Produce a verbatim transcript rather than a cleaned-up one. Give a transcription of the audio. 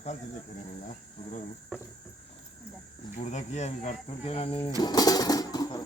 Kalite çekelim ya. Buradaki evi karttırken hani.